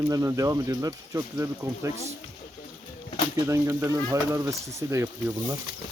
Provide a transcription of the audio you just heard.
Devam ediyorlar. Çok güzel bir kompleks. Türkiye'den gönderilen hayırlar vesilesiyle yapılıyor bunlar.